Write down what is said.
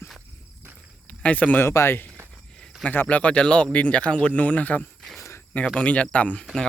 ให้เสมอไป นะครับ แล้วก็จะลอกดินจากข้างบนนู้นนะครับ นะครับ ตรงนี้จะต่ำนะครับ